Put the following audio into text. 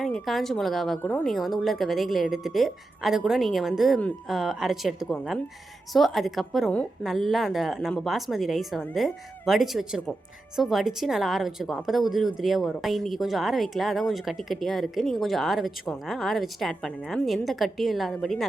நீங்கள் காஞ்ச மிளகாவை கூட நீங்கள் வந்து உள்ளே இருக்க விதைகளை எடுத்துகிட்டு அதை கூட நீங்கள் வந்து அரைச்சி எடுத்துக்கோங்க. ஸோ அதுக்கப்புறம் நல்லா அந்த நம்ம பாஸ்மதி ரைஸை வந்து வடித்து வச்சுருக்கோம். ஸோ வடித்து நல்லா ஆற வச்சுருக்கோம். அப்போ தான் உதிரி உதிரியாக வரும். இன்றைக்கி கொஞ்சம் ஆற வைக்கல, அதான் கொஞ்சம் கட்டி கட்டியாக இருக்குது. நீங்கள் கொஞ்சம் ஆற வச்சுக்கோங்க. ஆற வச்சுட்டு ஆட் பண்ணுங்கள். எந்த கட்டியும் இல்லாதபடி.